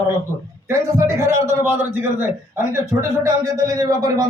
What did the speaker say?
लागतो. त्यांच्यासाठी खऱ्या अर्थानं बाजाराची गरज आहे. आणि जे छोटे छोटे आमच्या इथले जे व्यापारी.